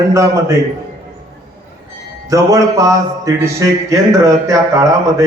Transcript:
खंडामध्ये जवळपास 150 केंद्र त्या काळामध्ये.